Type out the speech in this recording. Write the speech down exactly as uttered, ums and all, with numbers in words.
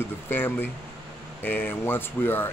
The family. And once we are